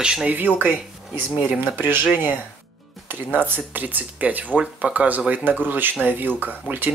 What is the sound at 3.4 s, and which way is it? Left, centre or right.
Speech, right.